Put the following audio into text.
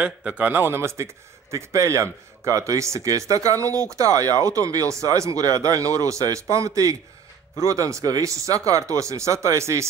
Tā kā nav nemaz tik peļami, kā tu izsakies. Tā kā, nu, lūk tā, jā, automobīls aizmugurējā daļa norūsējusi pamatīgi. Protams, ka visu sakārtosim, sataisīsim.